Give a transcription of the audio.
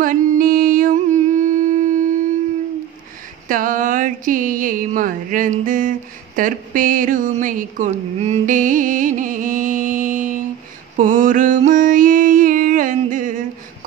மன்னியும். தாழ்ச்சியை மறந்து தற்பெருமை கொண்டேனே, பொறுமையை இழந்து.